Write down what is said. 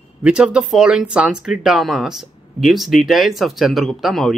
Which of the following Sanskrit dramas gives details of Chandragupta Maurya?